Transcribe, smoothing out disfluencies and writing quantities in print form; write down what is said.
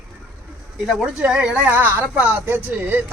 இதை ஒடிச்சு இலைய அரப்பா தேய்ச்சி.